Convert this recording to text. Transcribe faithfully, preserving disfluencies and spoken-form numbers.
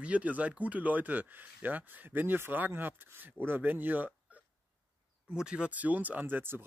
Ihr seid gute Leute. Ja, wenn ihr Fragen habt oder wenn ihr Motivationsansätze braucht,